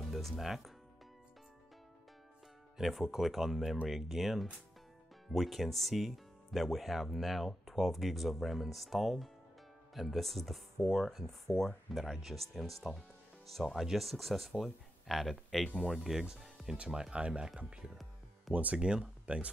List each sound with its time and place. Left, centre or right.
0.3 s speech: centre
2.8 s speech: centre
16.3 s music: centre
16.7 s speech: right
18.5 s speech: right
18.8 s speech: centre